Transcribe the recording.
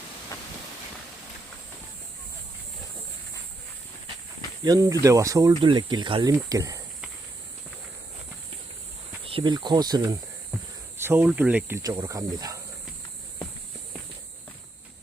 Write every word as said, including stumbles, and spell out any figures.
연주대와 서울둘레길 갈림길 십일 코스는 서울둘레길 쪽으로 갑니다.